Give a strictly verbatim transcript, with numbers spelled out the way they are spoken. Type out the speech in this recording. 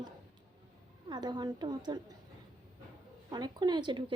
আধা ঘন্টা মতন, অনেকক্ষণ হয়েছে ঢুকে।